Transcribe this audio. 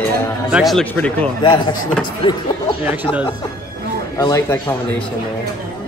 Yeah. That actually looks pretty cool. That actually looks pretty cool. It actually does. I like that combination there.